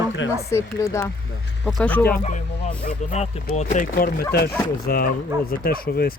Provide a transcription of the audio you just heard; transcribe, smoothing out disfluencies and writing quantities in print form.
Окремо. Насиплю, да. Да. Ми Покажу вам. дякуємо вам за донати, бо цей корм ми теж за те, що ви.